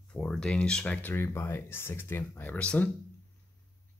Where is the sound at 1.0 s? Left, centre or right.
Left.